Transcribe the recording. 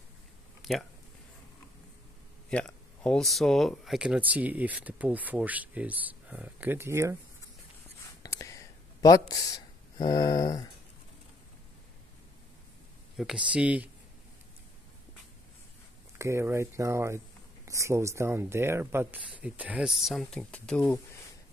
Yeah. Also, I cannot see if the pull force is good here, but you can see, okay, right now it slows down there, but it has something to do.